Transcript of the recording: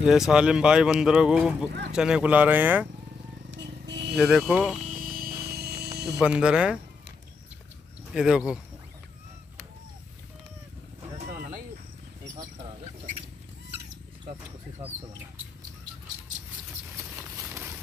ये सालिम भाई बंदरों को चने खुला रहे हैं। ये देखो, ये बंदर हैं, ये देखो। ऐसा बना ना, ये एक हाथ खराब है इसका उस हिसाब से बना।